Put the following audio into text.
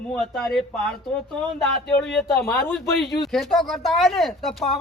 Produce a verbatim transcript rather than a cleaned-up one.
હું અત્યારે પાડતો તો ને દાંતેડું એ તમારું જ ભઈ ગયું. ખેતો કરતા હોય ને તો.